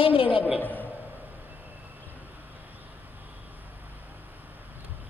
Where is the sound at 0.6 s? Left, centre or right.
Left.